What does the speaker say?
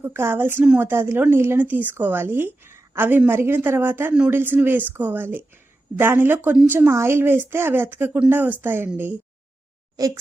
కావలసిన మోతాదులో నీళ్ళను తీసుకోవాలి. అవి మరిగిన తర్వాత నూడిల్స్ని వేసుకోవాలి. దానిలో కొంచెం ఆయిల్ వేస్తే అవి అతకకుండా వస్తాయండి. ఎగ్.